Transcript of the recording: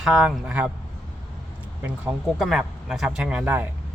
ทางนะครับ เป็นของ Google Map นะครับใช้งานได้